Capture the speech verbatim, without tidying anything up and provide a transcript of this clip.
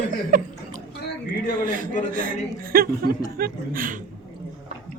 ವಿಡಿಯೋಗಳು ಎಷ್ಟು ಬರುತ್ತೆ ಹೇಳಿ.